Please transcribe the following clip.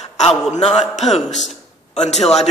I will not post until I do.